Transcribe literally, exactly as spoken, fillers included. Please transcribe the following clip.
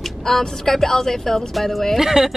Um, subscribe to Alzay Films, by the way.